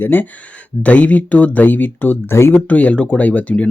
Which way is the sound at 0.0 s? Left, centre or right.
Left.